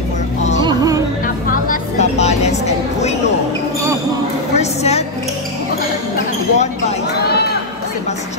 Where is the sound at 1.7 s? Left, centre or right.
Left.